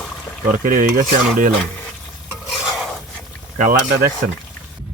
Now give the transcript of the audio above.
তরকারি হয়ে গেছে, আমি উঠে এলাম। কালারটা দেখছেন?